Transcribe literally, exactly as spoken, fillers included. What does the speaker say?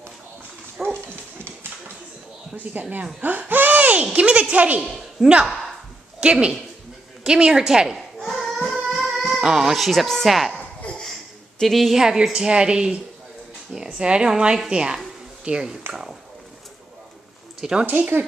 Oh. What's he got now? Hey! Give me the teddy! No! Give me. Give me her teddy. Oh, she's upset. Did he have your teddy? Yes, I don't like that. There you go. So don't take her.